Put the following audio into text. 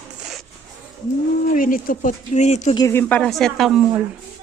We need to give him paracetamol.